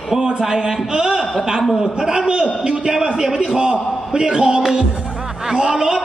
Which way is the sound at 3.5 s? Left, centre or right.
Right.